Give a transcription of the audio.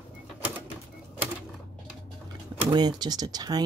With just a tiny